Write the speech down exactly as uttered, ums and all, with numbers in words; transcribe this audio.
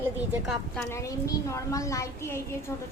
দিয়েছে কাপ্তান। আর এমনি normal nightie, এই যে ছোটো।